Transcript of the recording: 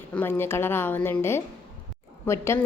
മഞ്ഞ കളറാവുന്നുണ്ട്. മുറ്റം.